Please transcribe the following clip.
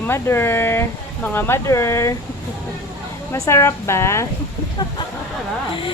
Mother, mga mother. Masarap ba?